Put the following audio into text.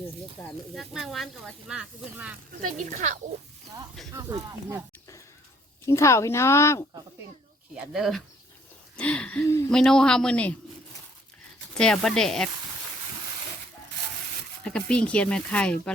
จักนางวานกับว่าสิมาคือเพิ่นมา ไปกินข้าว กินข้าวพี่น้อง เขาก็เป็นเขียนเด้อ เมนูเฮามื้อนี่แจ่วปลาแดก แล้วก็ปิ้งเขียดแม่ไข่ปลา